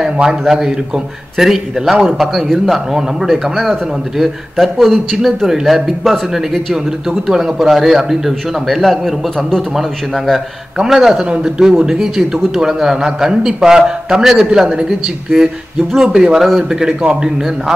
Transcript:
வாய்ந்ததாக இருக்கும். சரி, இதெல்லாம் ஒரு பக்கம் இருந்தாலும் நம்மளுடைய கமலஹாசன் வந்துட்டு தற்போது சின்னத்துறையில் பிக் பாஸ் என்ற நிகழ்ச்சியை வந்துட்டு தொகுத்து வழங்க போறாரு அப்படின்ற விஷயம் நம்ம எல்லாருக்குமே ரொம்ப சந்தோஷமான விஷயம் தாங்க. கமலஹாசன் வந்துட்டு ஒரு நிகழ்ச்சியை தொகுத்து வழங்குறாருன்னா கண்டிப்பா தமிழகத்தில் அந்த நிகழ்ச்சிக்கு எவ்வளோ பெரிய வரவேற்பு கிடைக்கும் அப்படின்னு நான்